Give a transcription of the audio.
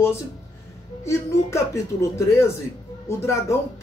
12. E no capítulo 13, o dragão